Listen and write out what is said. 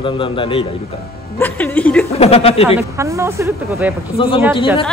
だんだんだんレイラいるから。いる。反応するってことはやっぱ気になっちゃって。